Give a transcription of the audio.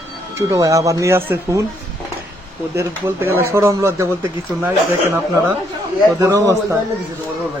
ছোট ভাই আবার নিয়ে আসছে ফুল। ওদের বলতে গেলে সরম লজ্জা বলতে কিছু নাই, দেখেন আপনারা ওদের অবস্থা।